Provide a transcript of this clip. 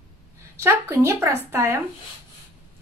Шапка непростая.